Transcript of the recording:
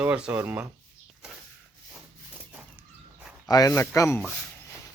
સવાર સવારમાં આ એના કામમાં.